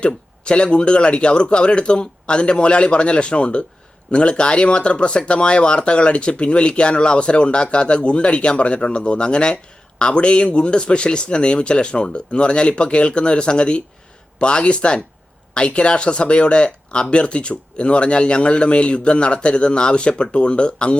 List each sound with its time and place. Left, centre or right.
0.0 s speech: left